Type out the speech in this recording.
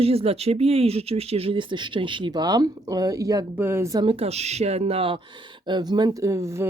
Jest dla ciebie i rzeczywiście, jeżeli jesteś szczęśliwa i jakby zamykasz się w